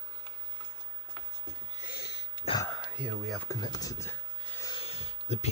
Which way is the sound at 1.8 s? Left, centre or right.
Left.